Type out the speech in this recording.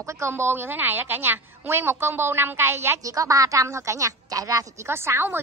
Một cái combo như thế này đó cả nhà. Nguyên một combo 5 cây giá chỉ có 300 thôi cả nhà. Chạy ra thì chỉ có 60.